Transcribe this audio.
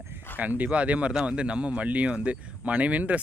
கண்டிப்பாக அதே மாதிரி தான் வந்து நம்ம மல்லியும் வந்து மனைவின்ற.